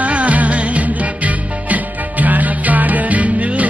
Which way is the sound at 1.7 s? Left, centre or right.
Right.